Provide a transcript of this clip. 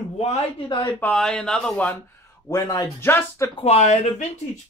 Why did I buy another one when I just acquired a vintage